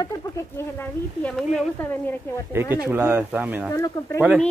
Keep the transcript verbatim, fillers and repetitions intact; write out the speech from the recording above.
Porque aquí es heladito y a mí me gusta venir aquí a Guatemala. Es que chulada está, mira. Yo lo compré. ¿Cuál es?